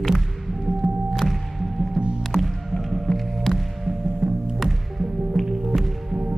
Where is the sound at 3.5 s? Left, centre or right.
Right.